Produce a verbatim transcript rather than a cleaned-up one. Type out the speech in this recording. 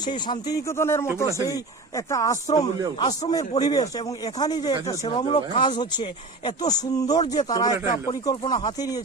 সেই শান্তিনিকেতনের মতো সেই একটা আশ্রম, আশ্রমের পরিবেশ এবং এখানে যে একটা সেবামূলক কাজ হচ্ছে, এত সুন্দর যে তারা একটা পরিকল্পনা হাতে নিয়েছে।